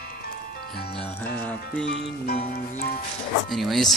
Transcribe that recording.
And a Happy New Year. Anyways.